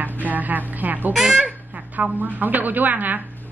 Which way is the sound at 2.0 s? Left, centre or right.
Right.